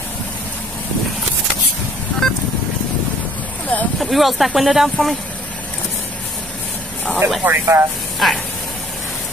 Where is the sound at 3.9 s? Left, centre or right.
Centre.